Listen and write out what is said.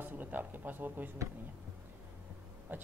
सूरत है आपके पास, और कोई सूरत नहीं है।